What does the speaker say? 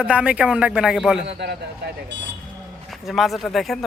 দামে কেমন রাখবেন আগে বলেন। যে মাজাটা দেখেন।